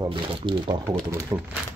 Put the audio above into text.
Ambil kopi lupa aku turunin.